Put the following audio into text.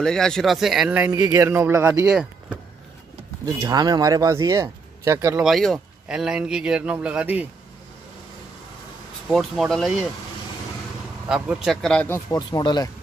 भोले के आशीर्वाद से एन लाइन की गियर नॉब लगा दी है, जो झाम है हमारे पास ही है, चेक कर लो भाइयों। एन लाइन की गियर नॉब लगा दी, स्पोर्ट्स मॉडल है ये, आपको चेक कराता हूँ, स्पोर्ट्स मॉडल है।